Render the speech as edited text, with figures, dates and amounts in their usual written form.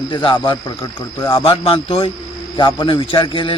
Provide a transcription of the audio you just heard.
जनतेचा आभार प्रकट करतोय, आभार मानतोय की आपण विचार केलेला.